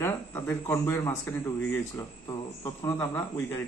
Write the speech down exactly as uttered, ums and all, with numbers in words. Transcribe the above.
তাদের কনভয়ের মাঝখানে ঢুকে গিয়েছিল। তো তৎক্ষণাৎ আমরা ওই গাড়ি।